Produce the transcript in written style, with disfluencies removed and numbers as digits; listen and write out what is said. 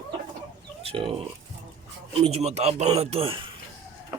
So, medyo matapang na to.